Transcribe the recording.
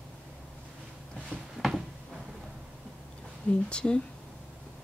Видите?